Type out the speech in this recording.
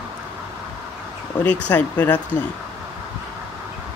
और एक साइड पर रख लें।